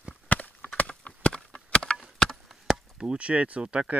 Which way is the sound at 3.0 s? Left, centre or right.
Centre.